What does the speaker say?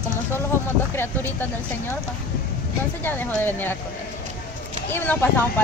Como solo somos dos criaturitas del Señor, pa. Entonces ya dejó de venir al colegio. Y nos pasamos para